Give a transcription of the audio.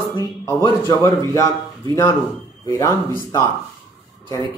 અવર જવર વિનાનો વેરાન વિસ્તાર, જેને.